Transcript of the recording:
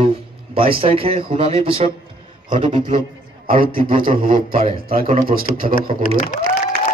22 তাৰিখে শুনানিৰ পিছত হয়তো বিপ্লৱ আৰু তীব্ৰতৰ হ'ব পাৰে, তাৰ কাৰণে প্ৰস্তুত থাকক সকলোৱে।